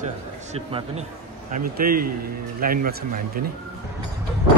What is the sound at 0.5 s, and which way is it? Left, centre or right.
Speech, centre.